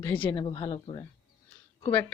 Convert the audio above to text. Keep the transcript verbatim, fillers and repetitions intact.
ভেজে নেব ভালো করে। খুব একটা।